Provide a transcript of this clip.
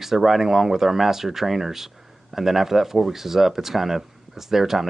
They're riding along with our master trainers, and then after that 4 weeks is up, it's their time.